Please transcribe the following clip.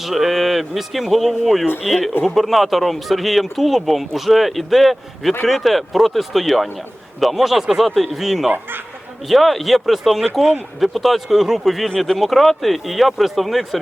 Міським головою і губернатором Сергієм Тулубом вже йде відкрите протистояння. Да, можна сказати, війна. Я є представником депутатської групи «Вільні демократи» і я представник.